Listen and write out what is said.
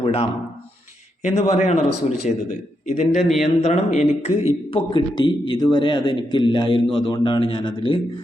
വിടാം എന്ന് പറയാണ് റസൂൽ ചെയ്തത്. ഇതിന്റെ നിയന്ത്രണം എനിക്ക് ഇപ്പോൾ കിട്ടി, ഇതുവരെ അതെനിക്കില്ലായിരുന്നു, അതുകൊണ്ടാണ് ഞാനതിൽ